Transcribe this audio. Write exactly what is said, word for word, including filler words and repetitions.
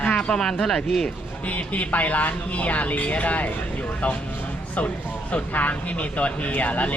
คาประมาณเท่าไหร่พี่ พี่พี่ไปร้านพี่อารีก็ได้ อยู่ตรงสุดสุดทางที่มีตัวทีอ่ะแล้ว